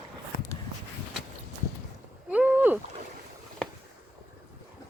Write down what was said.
우!